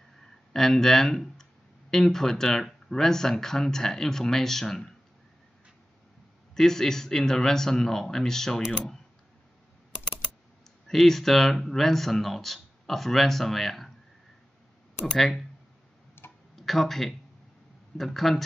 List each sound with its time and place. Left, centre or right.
0.5 s speech: centre
6.5 s speech: centre
10.9 s speech: centre
15.1 s speech: centre
16.2 s tick-tock: left
16.5 s speech: centre